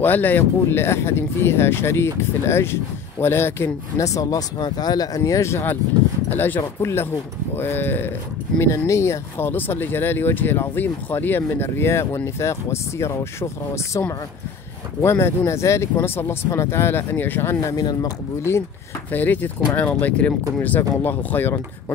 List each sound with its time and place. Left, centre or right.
0.0 s speech: left
4.0 s speech: left
8.5 s speech: left
17.7 s speech: left
18.5 s speech: left
19.1 s speech: left